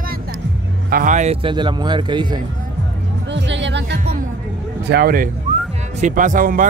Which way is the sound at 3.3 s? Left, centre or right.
Right.